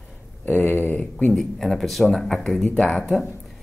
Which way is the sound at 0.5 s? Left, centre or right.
Left.